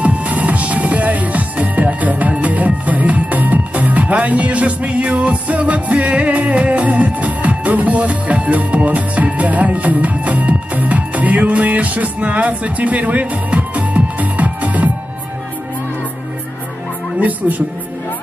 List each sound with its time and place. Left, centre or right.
0.0 s music: right
17.2 s a woman's voice: right